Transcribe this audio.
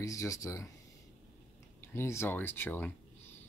He's always chilling.